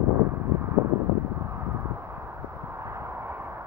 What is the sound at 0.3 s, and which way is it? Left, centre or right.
Vehicle, right.